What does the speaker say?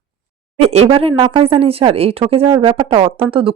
এবারে নাফাইজা নিশার এই ঠকে যাওয়ার ব্যাপারটা অত্যন্ত।